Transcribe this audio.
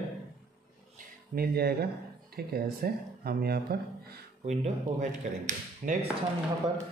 मिल जाएगा, ठीक है। ऐसे हम यहाँ पर विंडो प्रोवाइड करेंगे। नेक्स्ट हम यहाँ पर।